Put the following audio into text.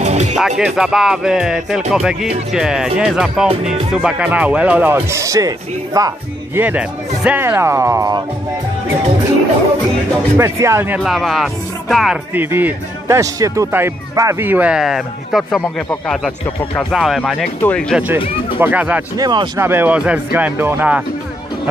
Takie zabawy tylko w Egipcie. Nie zapomnij suba kanału. Elolo 3, 2, 1, 0. Specjalnie dla Was Star TV. Też się tutaj bawiłem. I to, co mogę pokazać, to pokazałem, a niektórych rzeczy pokazać nie można było ze względu na